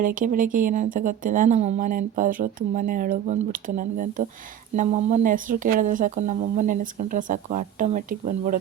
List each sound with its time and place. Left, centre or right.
0.0 s speech: right